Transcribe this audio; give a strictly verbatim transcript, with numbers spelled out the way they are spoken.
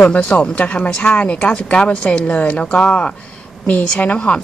ส่วนผสมจากธรรมชาติเนี่ย เก้าสิบเก้าเปอร์เซ็นต์เลย แล้วก็ มีใช้น้ำหอม